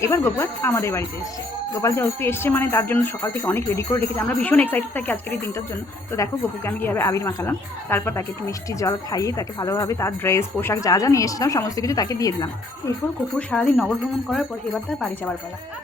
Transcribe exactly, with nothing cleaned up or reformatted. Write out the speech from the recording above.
এবার গোপাল আমাদের বাড়িতে এসেছে। গোপাল যেহেতু এসছে মানে তার জন্য সকাল থেকে অনেক রেডি করে রেখেছে। আমরা ভীষণ এক্সাইটেড থাকি আজকের এই দিনটার জন্য। তো দেখো গপুকে আমি কীভাবে আবির মাখালাম, তারপর তাকে একটু মিষ্টি জল খাইয়ে তাকে ভালোভাবে তার ড্রেস পোশাক যা যা নিয়ে এসেছিলাম সমস্ত কিছু তাকে দিয়ে দিলাম। এরপর গপুর সারাদিন নগর ভ্রমণ করার পর এবার তার বাড়ি যাওয়ার পালা।